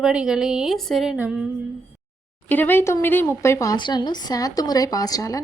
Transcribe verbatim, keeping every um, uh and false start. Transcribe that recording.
వడిగలే శరణం. ఇరవై తొమ్మిది ముప్పై పాసురాలను శాతుమురై పాసురాల.